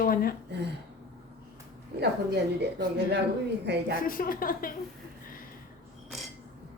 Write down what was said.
วันเนี้ย นี่เราคนเดียวนี่เด็กนอกจากเราก็ไม่มีใครอยาก